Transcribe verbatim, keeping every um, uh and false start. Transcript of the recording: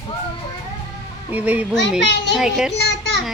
ही बाई भूमी, हाय कर.